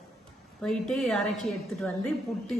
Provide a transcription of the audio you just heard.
போயிட்டு அரைச்சி எடுத்துகிட்டு வந்து புட்டு.